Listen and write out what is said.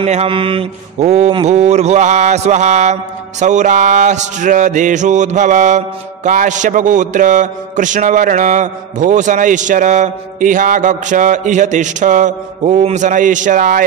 ॐ भूर्भुवः स्वः सौराष्ट्रदेशोद्भव काश्यपगोत्र कृष्णवर्ण भो शनैश्चर इहागक्ष इह तिष्ठ। ॐ शनैश्चराय।